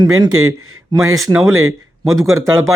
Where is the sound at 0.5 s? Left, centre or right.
Right.